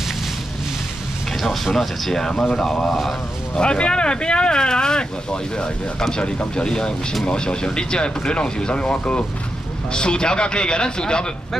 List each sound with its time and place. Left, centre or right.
1.4 s speech: centre
3.5 s speech: left
9.9 s speech: left